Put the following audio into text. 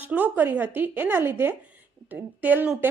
Slow કરી હતી, એના લીધે તેલનું.